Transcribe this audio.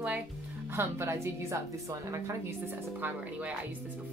Anyway, but I did use up this one, and I kind of use this as a primer anyway. I used this before.